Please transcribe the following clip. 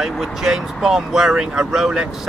With James Bond wearing a Rolex.